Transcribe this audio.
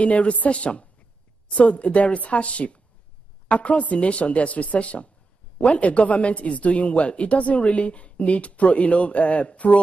In a recession. So there is hardship. Across the nation, there's recession. When a government is doing well, it doesn't really need pro.